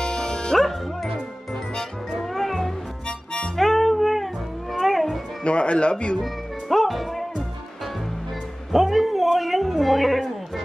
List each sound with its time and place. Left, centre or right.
0.0 s music: centre
0.6 s music: centre
3.1 s harmonica: left
3.5 s music: centre
5.4 s music: left
6.1 s music: centre
8.7 s a sound: centre